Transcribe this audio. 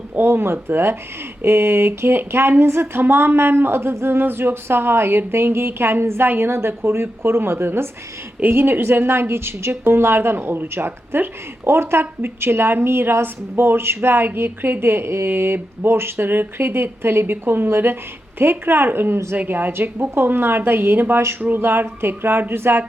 Olmadığı, kendinizi tamamen mi adadığınız yoksa hayır dengeyi kendinizden yana da koruyup korumadığınız yine üzerinden geçilecek konulardan olacaktır. Ortak bütçeler, miras, borç, vergi, kredi borçları, kredi talebi konuları tekrar önünüze gelecek. Bu konularda yeni başvurular, tekrar düzeltme.